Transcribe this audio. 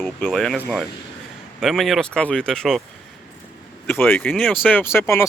лупила, я не знаю. Ви мені розказуєте, що фейки. Ні, все, все по.